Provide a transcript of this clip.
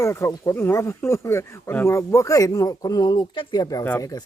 เขาขนหัวลูก ขนหัว บ่เคยเห็นหัว ขนหัวลูกจักเทื่อ ไปเอาไสก็